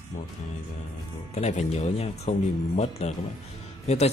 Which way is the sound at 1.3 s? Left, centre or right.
Left.